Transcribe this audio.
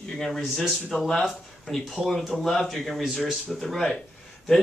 You're going to resist with the left. When you pull in with the left, you're going to resist with the right. Then